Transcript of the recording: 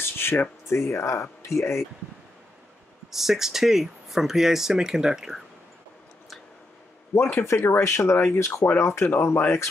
Chip, the PA6T from PA Semiconductor. One configuration that I use quite often on my X.